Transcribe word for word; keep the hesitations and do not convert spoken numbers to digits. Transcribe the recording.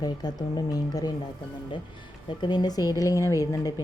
കഴിക്കാത്തതുകൊണ്ട് മീൻ കറി ഉണ്ടാക്കുന്നുണ്ട്. ഇതൊക്കെ ഇതിന്റെ സൈഡിലിങ്ങനെ വരുന്നുണ്ട്.